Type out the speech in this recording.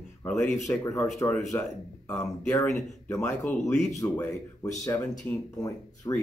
Our Lady of Sacred Heart starters Darren DeMichael leads the way with 17.3.